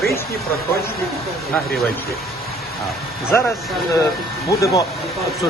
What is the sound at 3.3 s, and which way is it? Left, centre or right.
Mantra, centre.